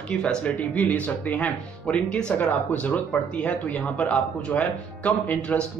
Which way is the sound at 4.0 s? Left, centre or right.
Left.